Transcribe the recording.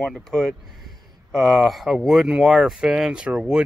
Wanting to put a wooden wire fence or a wooden